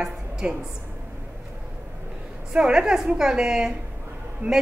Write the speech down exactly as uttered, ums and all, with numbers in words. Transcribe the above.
Tense. So let us look at the